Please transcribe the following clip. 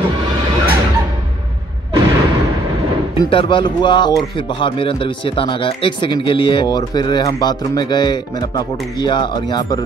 Interval हुआ और फिर बाहर मेरे अंदर भी शैतान आ गया एक सेकंड के लिए। और फिर हम बाथरूम में गए, मैंने अपना फोटो किया और यहाँ पर।